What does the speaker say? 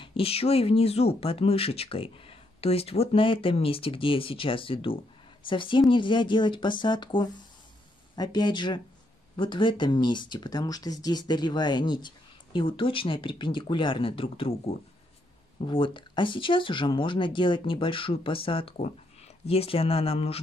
Еще и внизу, под мышечкой. То есть вот на этом месте, где я сейчас иду. Совсем нельзя делать посадку, опять же, вот в этом месте, потому что здесь долевая нить и уточная перпендикулярны друг другу. Вот. А сейчас уже можно делать небольшую посадку, если она нам нужна.